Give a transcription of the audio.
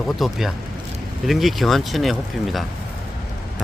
이것도 호피야. 이런 게 경안천의 호피입니다.